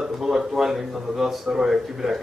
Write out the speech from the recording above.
Это было актуально именно на 22 октября.